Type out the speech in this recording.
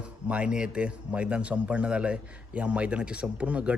मायणी येथे मैदान संपन्न झालं आहे. या मैदानाची संपूर्ण गट.